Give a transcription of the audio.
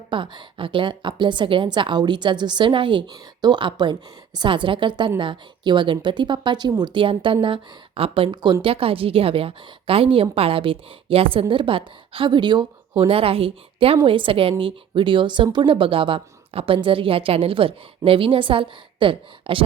बाप्पा आपल्या आपल्या सगळ्यांचा आवडीचा जो सण आहे तो आपण साजरा करताना किंवा गणपती बाप्पाची मूर्ती आणताना आपण कोणत्या काळजी घ्याव्या, काय नियम पाळावेत या संदर्भात हा व्हिडिओ होणार आहे. त्यामुळे सगळ्यांनी व्हिडिओ संपूर्ण बघावा. आपण जर ह्या चॅनलवर नवीन असाल तर अशा.